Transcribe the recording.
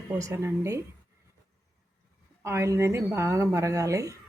పోసానండి. Oil అనేది బాగా మరగాలి.